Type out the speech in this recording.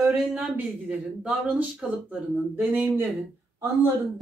Öğrenilen bilgilerin, davranış kalıplarının, deneyimlerin, anıların.